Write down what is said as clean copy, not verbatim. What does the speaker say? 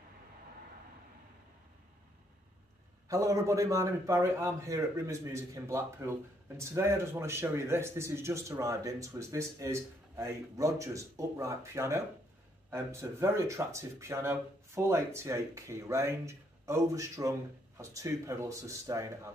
Hello everybody, my name is Barry, I'm here at Rimmers Music in Blackpool, and today I just want to show you this. This has just arrived into us. This is a Rogers upright piano. It's a very attractive piano, full 88 key range, overstrung, has two pedal sustain and